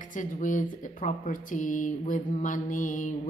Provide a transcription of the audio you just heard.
With property, with money,